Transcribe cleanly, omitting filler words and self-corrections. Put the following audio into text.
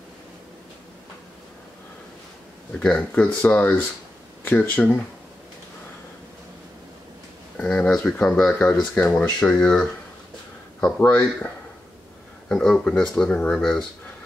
Again, good size kitchen. And as we come back, I just again want to show you how bright and open this living room is.